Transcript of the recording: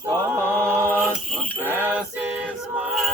Христос воскрес із.